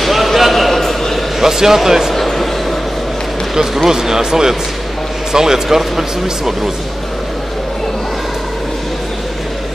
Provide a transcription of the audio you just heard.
Kas jātaisa? Kas groziņā saliec kartupeļus un visu groziņā.